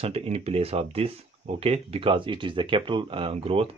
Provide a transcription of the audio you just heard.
In place of this, okay, because it is the capital growth.